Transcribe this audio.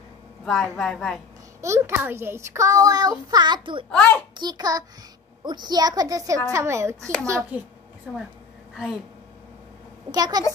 Vai, vai, vai. Então, gente, qual é o fato Oi! O que aconteceu com o Samuel? Samuel aqui. Samuel. Aí. O que aconteceu?